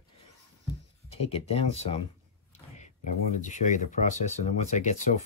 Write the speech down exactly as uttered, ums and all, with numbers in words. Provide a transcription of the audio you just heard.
Take it down some. I wanted to show you the process, and then once I get so